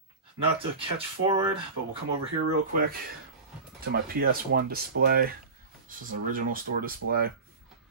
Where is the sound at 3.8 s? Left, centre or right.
Right.